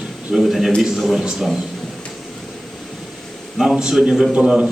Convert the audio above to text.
Виведення військ з Афганістану. Нам сьогодні випала